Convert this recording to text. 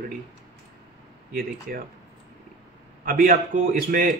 Already. ये देखिए आप, अभी आपको इसमें।